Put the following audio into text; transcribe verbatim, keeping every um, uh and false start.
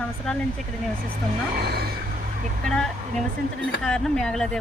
సంవత్సరాల నుంచి ఇక్కడ నివసిస్తున్నాం. ఇక్కడ నివసించడానికి కారణం మేఘలాదేవి.